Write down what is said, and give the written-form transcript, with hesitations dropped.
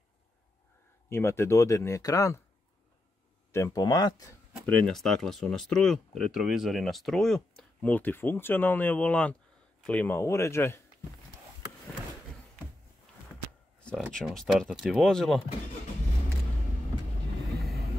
Imate dodirni ekran, tempomat, prednja stakla su na struju, retrovizori na struju, multifunkcionalni je volan, klima uređaj. Sad ćemo startati vozilo.